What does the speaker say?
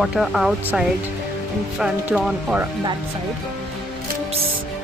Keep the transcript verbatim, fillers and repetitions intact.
Water outside in front lawn or back side. Oops.